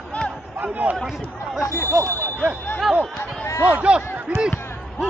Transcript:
Go, Johan. Press him. Press him. Go. Yes. Go. Go, Josh. Finish.